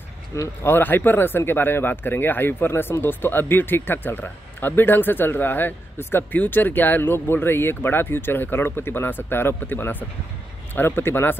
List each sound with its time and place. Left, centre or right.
0.3 s speech: left
0.7 s speech: left